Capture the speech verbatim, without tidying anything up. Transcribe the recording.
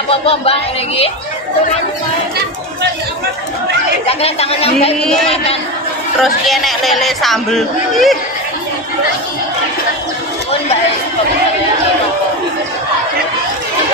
Apa-apa, Mbak, ini iki. Tangan tangan yang baik untuk makan. Terus ki enek lele sambel. Ih. Pun, Mbak.